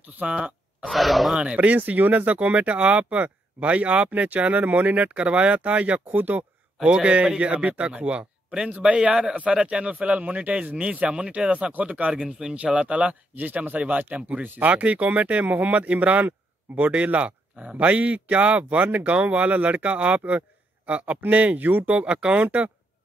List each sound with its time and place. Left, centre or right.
0.2 s speech: right
0.8 s speech: centre
1.3 s a man's voice: right
4.1 s a man's voice: right
6.1 s a sound: right
6.9 s a man's voice: right
8.5 s a man's voice: right
10.9 s a man's voice: right
12.1 s speech: right
12.5 s a man's voice: right
14.8 s a man's voice: right
16.3 s a sound: right
16.9 s a man's voice: right
22.0 s speech: right